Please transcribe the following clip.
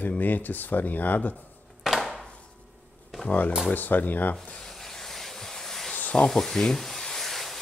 Levemente esfarinhada. Olha, eu vou esfarinhar só um pouquinho.